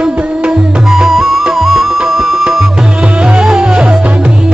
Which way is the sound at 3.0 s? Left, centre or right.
Right.